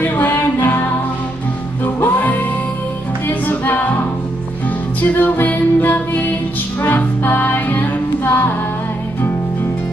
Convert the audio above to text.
Everywhere now, the way is a vow to the wind of each breath by and by.